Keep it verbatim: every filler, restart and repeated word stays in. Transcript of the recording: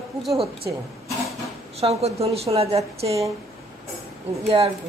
পুজো হচ্ছে, শঙ্করধ্বনি শোনা যাচ্ছে, ইয়ার।